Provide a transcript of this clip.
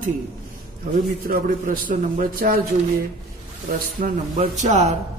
હવે મિત્રો, આપણે પ્રશ્ન નંબર 4 જોઈએ. પ્રશ્ન નંબર 4.